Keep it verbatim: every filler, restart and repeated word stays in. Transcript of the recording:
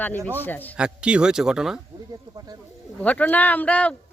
রানী বিশ্বাস। হ্যাঁ, কি হয়েছে ঘটনা? ঘটনা আমরা।